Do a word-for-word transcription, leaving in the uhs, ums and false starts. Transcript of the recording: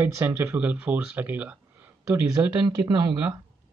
Centrifugal force लगेगा। तो resultant कितना होगा?